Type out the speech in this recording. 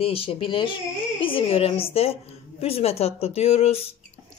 Değişebilir. Bizim yöremizde büzme tatlı diyoruz.